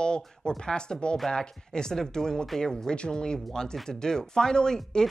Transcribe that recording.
Or pass the ball back instead of doing what they originally wanted to do. Finally, it